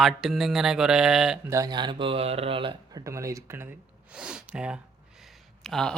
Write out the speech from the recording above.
നാട്ടിൽ നിന്ന് ഇങ്ങനെ കുറേ എന്താ ഞാനിപ്പോൾ വേറൊരാളെ കട്ടുമല ഇരിക്കണത്. ആ.